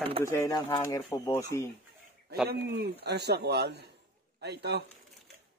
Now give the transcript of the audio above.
Isang dosenang hanger po, bossing. Ay, yung sa kwal. Ay, ito.